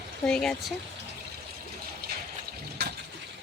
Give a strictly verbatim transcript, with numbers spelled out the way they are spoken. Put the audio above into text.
হয়ে গেছে।